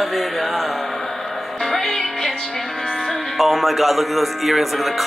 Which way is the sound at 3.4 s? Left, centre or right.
Centre.